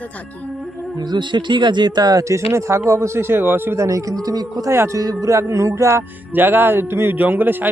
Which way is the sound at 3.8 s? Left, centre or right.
Right.